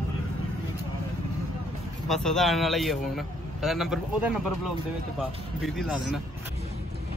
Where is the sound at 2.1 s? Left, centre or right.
Centre.